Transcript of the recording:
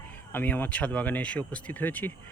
আমি আমার ছাদ বাগানে এসে উপস্থিত হয়েছি।